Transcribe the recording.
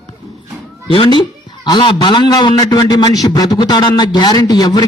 ఏమండి, అలా బలంగా ఉన్నటువంటి మనిషి బ్రతుకుతాడన్న గ్యారంటీ ఎవరికి?